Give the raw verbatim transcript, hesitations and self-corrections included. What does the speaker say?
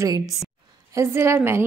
Rates. As there are many.